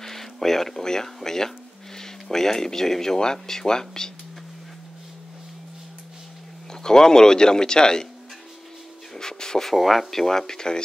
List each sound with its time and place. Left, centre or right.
0.0 s speech: centre
6.7 s speech: centre
9.1 s speech: centre